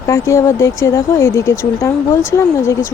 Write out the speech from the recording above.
কাকি আবার দেখছে, দেখো এইদিকে চুলটা, আমি বলছিলাম না যে কিছু।